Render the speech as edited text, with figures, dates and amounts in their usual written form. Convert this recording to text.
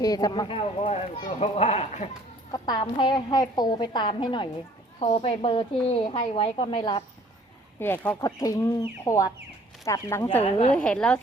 ที่สมัคร เข้าเพราะว่า ก็ตามให้ปูไปตามให้หน่อย โทรไปเบอร์ที่ให้ไว้ก็ไม่รับ เนี่ยเขาทิ้งขวดกับหนังสือเห็นแล้ว